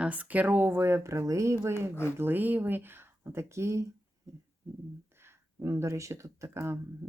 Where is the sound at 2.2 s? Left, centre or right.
Right.